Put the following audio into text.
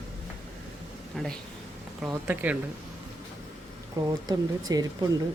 അവിടെ ക്ലോത്തൊക്കെ ഉണ്ട്, ക്ലോത്തുണ്ട്, ചെരുപ്പുണ്ട്.